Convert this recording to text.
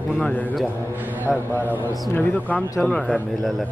होना जाएगा। जहाँ हर 12 वर्ष अभी तो काम चल रहा है। मेला।